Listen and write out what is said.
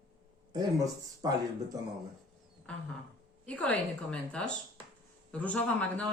A jak most spalisz betonowy? Aha. I kolejny komentarz. Różowa magnolia.